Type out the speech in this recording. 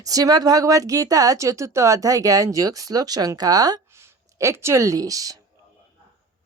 শ্রীমদ্ ভগবদ গীতা চতুর্থ অধ্যায় জ্ঞানযোগ, শ্লোক সংখ্যা 41।